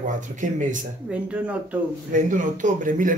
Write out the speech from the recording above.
Che mese? 21 ottobre. 21 ottobre.